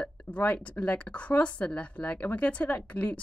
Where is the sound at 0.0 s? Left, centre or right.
Centre.